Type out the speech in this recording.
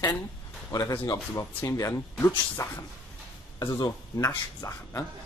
10, oder ich weiß nicht, ob es überhaupt 10 werden, Lutschsachen. Also so Naschsachen. Ne?